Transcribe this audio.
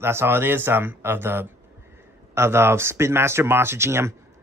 That's all it is of the Spin Master Monster Jam.